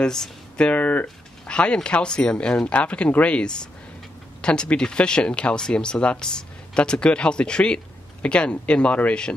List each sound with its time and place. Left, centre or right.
0.0 s speech: centre
0.7 s speech: left
1.4 s speech: centre